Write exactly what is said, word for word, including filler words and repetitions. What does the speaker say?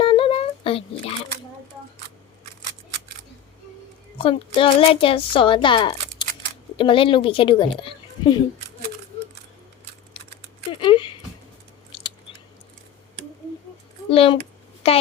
เออนี่ได้ละ ความตอนแรกจะสอนแต่ จะมาเล่นรูบิกให้ดูกันดีกว่า เริ่มใกล้